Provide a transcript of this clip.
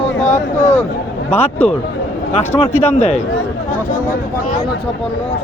72। 72। Customer কি দাম দেয়? 56।